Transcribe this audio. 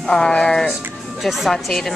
Are just sauteed in